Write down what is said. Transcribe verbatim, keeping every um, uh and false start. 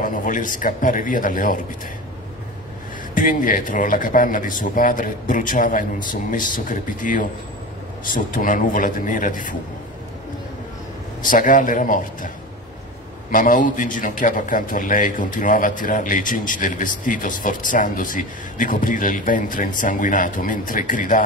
Voler scappare via dalle orbite. Più indietro la capanna di suo padre bruciava in un sommesso crepitio sotto una nuvola nera di fumo. Sagal era morta, ma Maud, inginocchiato accanto a lei, continuava a tirarle i cenci del vestito, sforzandosi di coprire il ventre insanguinato, mentre gridava.